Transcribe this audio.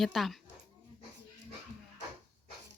อย่าตาม